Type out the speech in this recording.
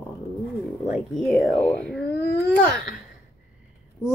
Ooh, like you. Mwah.